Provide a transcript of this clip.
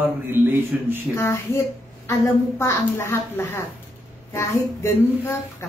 Relationship. Kahit alam mo pa ang lahat-lahat, kahit ganun ka.